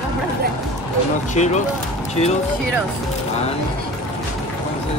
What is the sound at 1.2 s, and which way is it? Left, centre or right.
Speech, left.